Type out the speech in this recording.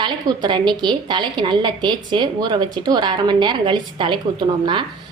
தலைக்கு ஊற்றுற அன்னைக்கு தலைக்கு நல்லா தேய்ச்சி ஊற வச்சுட்டு ஒரு அரை மணி நேரம் கழித்து தலைக்கு ஊற்றினோம்னா.